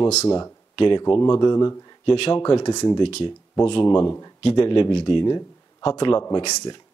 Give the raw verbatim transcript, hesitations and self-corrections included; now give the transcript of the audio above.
Gerek olmadığını, yaşam kalitesindeki bozulmanın giderilebildiğini hatırlatmak isterim.